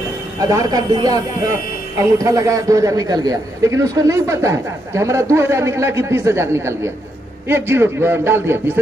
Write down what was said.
आधार card दिया, अंगूठा लगाया, 2000 निकल गया, लेकिन उसको नहीं पता है कि हमारा 2000 निकला कि 20,000 निकल गया। एक जीरो डाल दिया, 20।